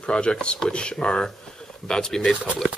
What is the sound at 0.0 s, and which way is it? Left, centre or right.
Speech, left.